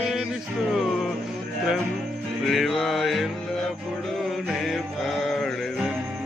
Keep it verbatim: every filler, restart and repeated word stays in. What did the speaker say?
స్తోత్రం దేవా, ఎల్లప్పుడూ నే పాడెదన్.